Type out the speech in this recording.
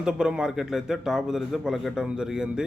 అనంతపురం మార్కెట్లో అయితే టాప్ ధర అయితే పలకటం జరిగింది.